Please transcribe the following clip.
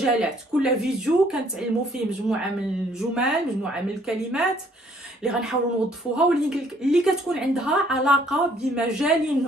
مجالات. كل فيديو كنتعلموا فيه مجموعة من الجمل، مجموعة من الكلمات اللي غنحاولوا نوظفوها واللي كتكون عندها علاقة بمجال.